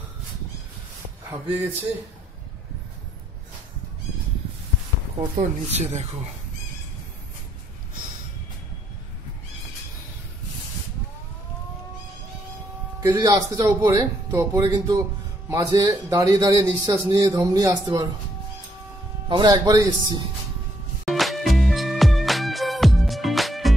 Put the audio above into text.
হাঁপিয়ে গেছি, কত নিচে দেখো। কেউ যদি আসতে চাও উপরে, তো উপরে কিন্তু মাঝে দাঁড়িয়ে দাঁড়িয়ে নিঃশ্বাস নিয়ে দম নিয়ে আসতে পারো। আমরা একবারই এসেছি।